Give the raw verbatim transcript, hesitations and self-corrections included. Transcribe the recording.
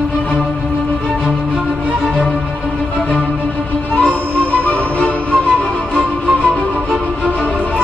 (no speech)